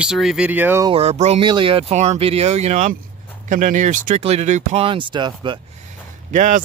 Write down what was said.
Nursery video or a bromeliad farm video. You know, I'm come down here strictly to do pond stuff, but guys,